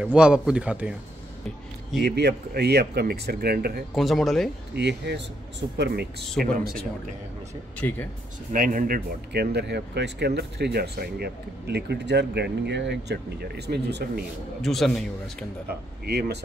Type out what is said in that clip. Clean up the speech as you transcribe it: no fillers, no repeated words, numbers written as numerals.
वो आप आपको दिखाते हैं। ये भी आपका, ये आपका मिक्सर ग्राइंडर है। कौन सा मॉडल है? ये है super mix, super mix model है हम इसे। ठीक है। 900 वाट के अंदर है आपका। इसके अंदर 3 जार्स आएंगे आपके, liquid jar, grinding jar, एक चटनी जार। इसमें जूसर नहीं होगा। जूसर नहीं होगा इसके अंदर। हाँ, ये।